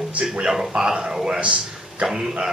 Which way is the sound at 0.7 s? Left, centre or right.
Right.